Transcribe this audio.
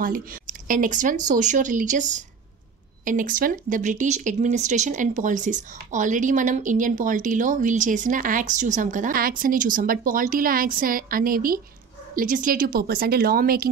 And next one socio religious. And next one the British administration and policies. Already మనం Indian పాలిటీలో వీళ్ళు చేసిన acts చూసాం కదా, acts అని చూసాం. బట్ పాలిటీలో యాక్ట్స్ అనేవి లెజిస్లేటివ్ పర్పస్ అంటే లా మేకింగ్.